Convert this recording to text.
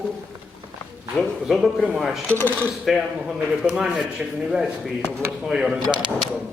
Зокрема, щодо системного невиконання Чернівецької обласної організації.